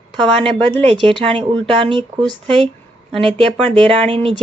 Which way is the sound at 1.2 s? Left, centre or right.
Right.